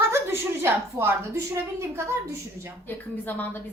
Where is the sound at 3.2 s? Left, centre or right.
Left.